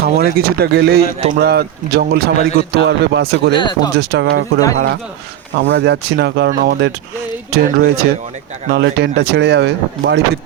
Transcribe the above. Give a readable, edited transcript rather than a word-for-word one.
সামনে কিছুটা গেলেই তোমরা জঙ্গল সাফারি করতে পারবে বাসে করে, 50 টাকা করে ভাড়া। আমরা যাচ্ছি না, কারণ আমাদের ট্রেন রয়েছে, নাহলে ট্রেনটা ছেড়ে যাবে। বাড়ি ফিরতে।